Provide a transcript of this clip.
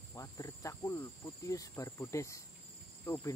Wader cakul Putius barbodes. Ubin.